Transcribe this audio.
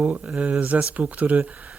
Zespół, który